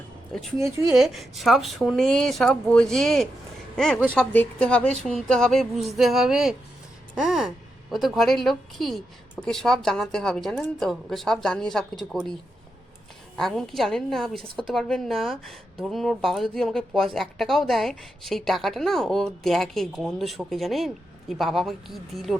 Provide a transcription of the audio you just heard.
ছুঁয়ে ছুঁয়ে সব শোনে, সব বোঝে। হ্যাঁ, ওকে সব দেখতে হবে, শুনতে হবে, বুঝতে হবে। হ্যাঁ, ও তো ঘরের লক্ষ্মী, ওকে সব জানাতে হবে, জানেন তো? ওকে সব জানিয়ে সব কিছু করি। এমন কি জানেন না, বিশ্বাস করতে পারবেন না, ধরুন ওর বাবা যদি আমাকে পয়সা 1 টাকাও দেয়, সেই টাকাটা না ও দেখে, গন্ধ শোকে, জানেন, এই বাবা আমাকে কী দিল।